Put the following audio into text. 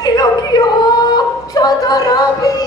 Io chi ho? Ciao.